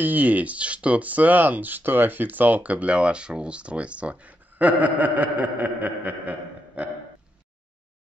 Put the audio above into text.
Есть, что циан, что официалка для вашего устройства.